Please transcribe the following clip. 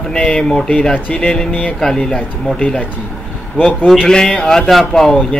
आपने मोटी इलायची ले लेनी है, काली इलायची, मोटी इलायची, वो कूट लें आधा पाव।